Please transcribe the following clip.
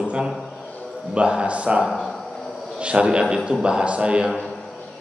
Kan bahasa syariat itu bahasa yang